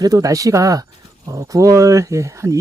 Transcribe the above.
그래도 날씨가 9월 한